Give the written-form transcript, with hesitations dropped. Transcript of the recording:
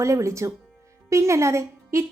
വിളിച്ചു. പിന്നല്ലാതെ.